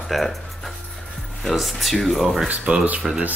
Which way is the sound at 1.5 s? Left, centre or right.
Centre.